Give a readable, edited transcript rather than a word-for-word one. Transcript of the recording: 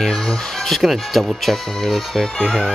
Just gonna double check them really quick. We have.